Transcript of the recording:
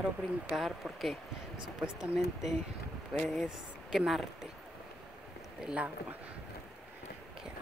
O brincar porque supuestamente puedes quemarte del agua.